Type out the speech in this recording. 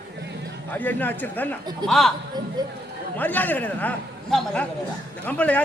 அடி என்ன அடிச்சிருந்தானே? அம்மா. ஒரு மரியாதை கிடையாதுடா. என்ன மரியாதை கிடையாதா? இந்த கம்பெனில யார்?